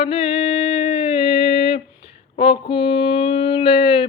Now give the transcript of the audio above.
অকুলে।